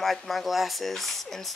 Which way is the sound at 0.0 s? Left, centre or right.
Centre.